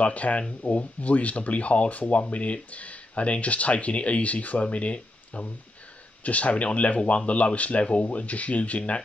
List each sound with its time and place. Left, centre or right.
0.0 s speech: left